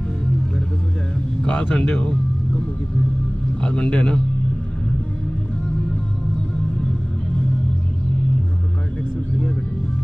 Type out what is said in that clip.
घर 10 बजे आया। कल संडे हो, कम होगी भीड़। आज मंडे है ना। यहाँ पर कार टैक्सी उतर गया।